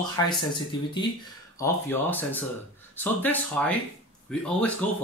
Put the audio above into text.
High sensitivity of your sensor. So that's why we always go for